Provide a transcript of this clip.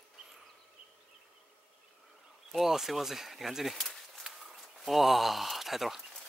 哇塞哇塞，你看这里，哇，太多了。